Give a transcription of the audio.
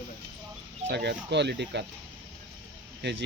सगळ्यात क्वालिटी कात ह्याची.